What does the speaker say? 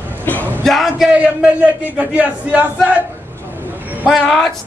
यहाँ के एमएलए की घटिया सियासत मैं आज।